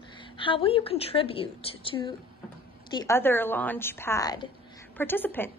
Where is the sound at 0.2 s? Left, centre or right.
Centre.